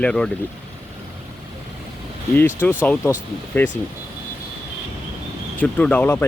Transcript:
Road ఇది. East south వస్తుంది facing. చుట్టూ డెవలప్.